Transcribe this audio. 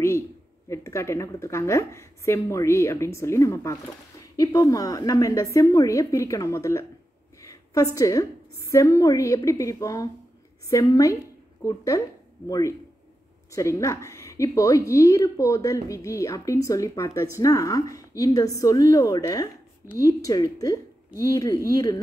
எடுத்துக்காட்டு என்ன கொடுத்துருக்காங்க? செம்மொழி அப்படின்னு சொல்லி நம்ம பார்க்குறோம். இப்போ நம்ம இந்த செம்மொழியை பிரிக்கணும். முதல்ல ஃபஸ்ட்டு செம்மொழி எப்படி பிரிப்போம்? செம்மை கூட்டல் மொழி, சரிங்களா? இப்போ ஈறு போதல் விதி அப்படின்னு சொல்லி பார்த்தாச்சுன்னா இந்த சொல்லோட ஈற்றெழுத்து ஈறு, ஈறுன்னா